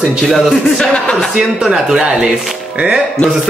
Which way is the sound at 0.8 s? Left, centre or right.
Centre.